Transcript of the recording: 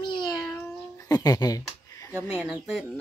กับแม่นางตื้น